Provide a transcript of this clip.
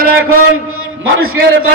এখন মানুষের।